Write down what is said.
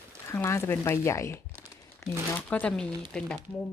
ข้างล่างจะเป็นใบใหญ่ นี่เนาะก็จะมีเป็นแบบมุม